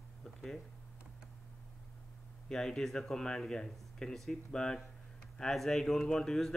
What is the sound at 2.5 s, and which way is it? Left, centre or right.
Speech, centre.